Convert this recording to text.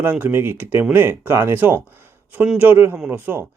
금액이 있기 때문에 그 안에서 손절을 함으로써.